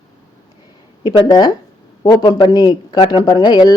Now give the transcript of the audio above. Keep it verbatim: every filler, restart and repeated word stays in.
இப்போ இந்த ஓப்பன் பண்ணி காட்டுறேன் பாருங்கள். எல்லா.